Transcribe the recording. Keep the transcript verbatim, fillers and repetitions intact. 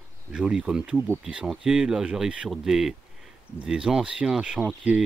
Joli comme tout, beau petit sentier. Là, j'arrive sur des, des anciens chantiers.